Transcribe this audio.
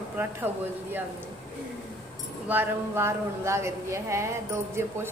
पराठा बोल दिया हमने। बारंबार होने लग रही है। 2 बजे पहुंच।